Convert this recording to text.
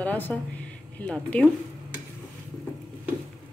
ज़रा सा हिलाती हूँ।